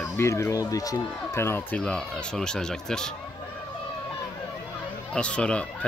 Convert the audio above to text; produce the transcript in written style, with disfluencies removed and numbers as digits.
1-1 olduğu için penaltıyla sonuçlanacaktır. Az sonra.